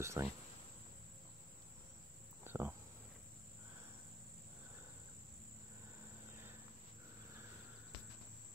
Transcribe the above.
This thing. So.